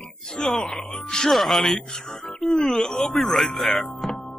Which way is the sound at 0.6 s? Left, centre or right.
Centre.